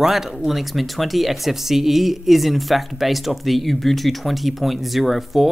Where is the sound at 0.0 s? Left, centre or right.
Centre.